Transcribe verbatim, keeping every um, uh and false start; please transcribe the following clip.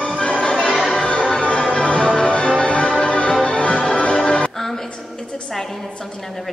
Um, it's, it's exciting. It's something I've never